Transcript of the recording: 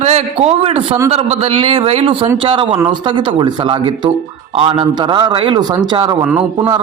Covid ಸಂದರ್ಭದಲ್ಲಿ ರೈಲು ಸಂಚಾರವನ್ನು ಸ್ಥಗಿತಗೊಳಿಸಲಾಗಿತ್ತು. ಆ ನಂತರ ರೈಲು ಸಂಚಾರವನ್ನು ಪುನರ್.